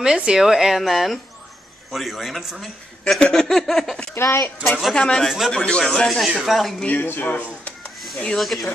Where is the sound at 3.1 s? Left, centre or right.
Centre.